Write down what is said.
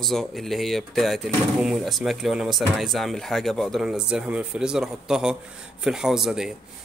اللي هي بتاعة اللحوم والاسماك. لو أنا مثلا عايز اعمل حاجة بقدر انزلها من الفريزر احطها في الحافظة ديت.